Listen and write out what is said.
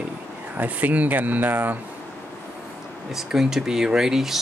I think, and it's going to be ready.